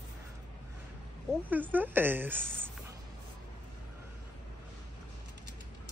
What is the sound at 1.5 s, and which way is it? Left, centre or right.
Speech, centre.